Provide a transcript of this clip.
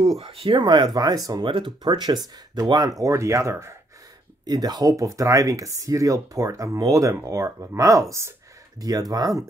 To hear my advice on whether to purchase the one or the other in the hope of driving a serial port, a modem or a mouse, the